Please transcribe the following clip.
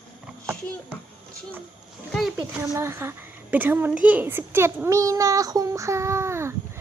ชิงชิงใกล้จะปิดเทอมแล้วนะคะ ปิดเทอมวันที่ 17 มีนาคมค่ะ